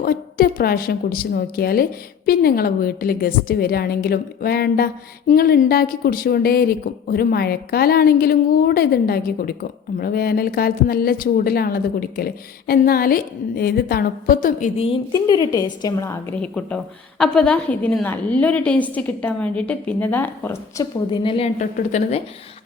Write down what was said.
ഒറ്റ പ്രാവശ്യം കുടിച്ച് നോക്കിയാൽ പിന്നെ നിങ്ങളെ വീട്ടിൽ ഗസ്റ്റ് വരികയാണെങ്കിലും വേണ്ട, നിങ്ങൾ ഉണ്ടാക്കി കുടിച്ചുകൊണ്ടേയിരിക്കും. ഒരു മഴക്കാലമാണെങ്കിലും കൂടെ ഇതുണ്ടാക്കി കുടിക്കും. നമ്മൾ വേനൽക്കാലത്ത് നല്ല ചൂടിലാണത് കുടിക്കൽ. എന്നാൽ ഇത് തണുപ്പത്തും ഇതിന്റെ ഒരു ടേസ്റ്റ് നമ്മൾ ആഗ്രഹിക്കും കേട്ടോ. അപ്പോൾ ഇതാ ഇതിന് നല്ലൊരു ടേസ്റ്റ് കിട്ടാൻ വേണ്ടിയിട്ട് പിന്നെ ഇതാ കുറച്ച് പുതിനയിലാണ് ഇട്ടെടുത്തത്.